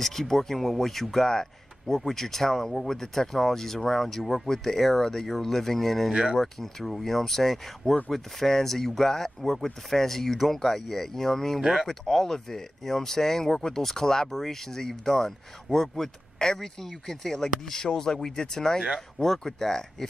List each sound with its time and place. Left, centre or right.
0.0 s speech: centre
1.3 s speech: centre